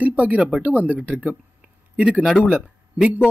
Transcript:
பகிரப்பட்டு வந்துகிட்டு இருக்கு. இதுக்கு நடுவுல பிக்.